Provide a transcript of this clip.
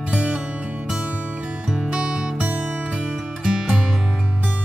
(no speech)